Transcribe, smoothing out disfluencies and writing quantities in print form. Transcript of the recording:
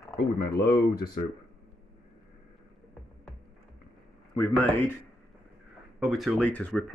Oh, we've made loads of soup. We've made over 2 litres. We're